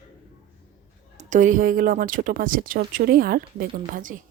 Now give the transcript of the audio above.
তৈরি হয়ে গেল আমার ছোটো মাছের চচ্চড়ি আর বেগুন ভাজি।